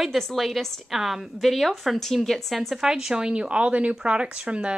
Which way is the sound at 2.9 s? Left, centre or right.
Centre.